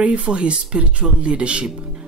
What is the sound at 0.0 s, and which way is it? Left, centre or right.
Speech, right.